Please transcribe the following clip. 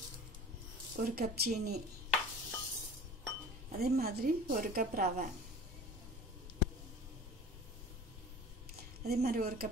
1 cup சீனி, அதே மாதிரி 1 கப் ரவை, அதே மாதிரி 1 கப்.